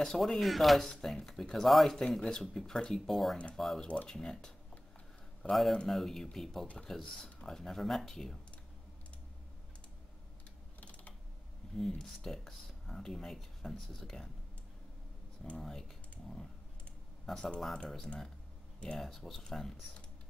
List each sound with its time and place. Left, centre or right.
0.0 s speech: centre
3.8 s speech: left
4.1 s speech: centre
10.8 s typing: left
11.7 s speech: centre
15.5 s speech: centre
17.3 s speech: centre
18.0 s speech: centre